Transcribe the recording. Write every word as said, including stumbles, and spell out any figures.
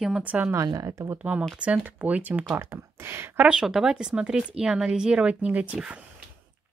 Эмоционально. Это вот вам акцент по этим картам. Хорошо, давайте смотреть и анализировать негатив.